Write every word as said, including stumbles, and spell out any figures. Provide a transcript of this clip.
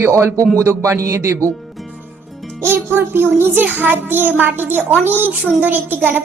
অল্প মোদক বানিয়ে দেব। এরপর পিউ নিজের হাত দিয়ে মাটি দিয়ে অনেক সুন্দর একটি।